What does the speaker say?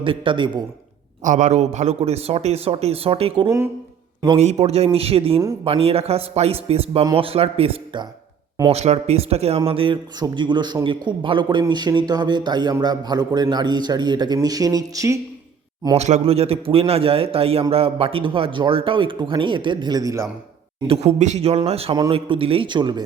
অর্ধেকটা দেব। আবারও ভালো করে সটে সটে সটে করুন এবং এই পর্যায়ে মিশিয়ে দিন বানিয়ে রাখা স্পাইস পেস্ট বা মশলার পেস্টটা। মশলার পেস্টটাকে আমাদের সবজিগুলোর সঙ্গে খুব ভালো করে মিশিয়ে নিতে হবে, তাই আমরা ভালো করে নাড়িয়ে চাড়িয়ে এটাকে মিশিয়ে নিচ্ছি। মশলাগুলো যাতে পুড়ে না যায় তাই আমরা বাটি ধোয়া জলটাও একটুখানি এতে ঢেলে দিলাম, কিন্তু খুব বেশি জল নয়, সামান্য একটু দিলেই চলবে।